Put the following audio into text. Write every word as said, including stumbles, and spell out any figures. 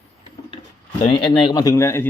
ตอนนี้เอ็นไนก็มาถึงแล้วไอ